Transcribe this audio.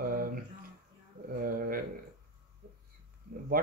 What